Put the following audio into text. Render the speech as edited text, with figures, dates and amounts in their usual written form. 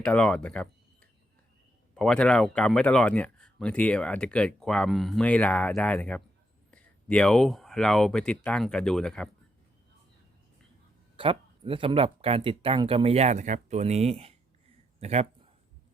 ตลอดนะครับ เพราะว่าถ้าเรากำไว้ตลอดเนี่ยบางทีอาจจะเกิดความเมื่อยล้าได้นะครับ เดี๋ยวเราไปติดตั้งกันดูนะครับ ครับและสำหรับการติดตั้งก็ไม่ยากนะครับ ตัวนี้นะครับ